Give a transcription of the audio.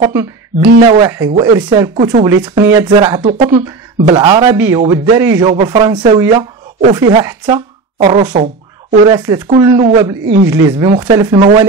القطن بالنواحي وإرسال كتب لتقنية زراعة القطن بالعربية وبالدارجة وبالفرنسوية وفيها حتى الرسوم، وراسلت كل نواب الإنجليز بمختلف الموانئ.